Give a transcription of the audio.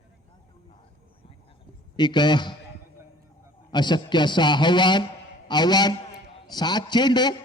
एक अशक्य असं आव्हान. 7 चेंडू.